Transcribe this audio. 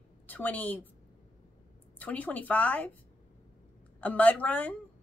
2025, a mud run.